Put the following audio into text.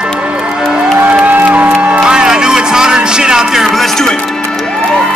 All right, I know it's hotter than shit out there, but let's do it.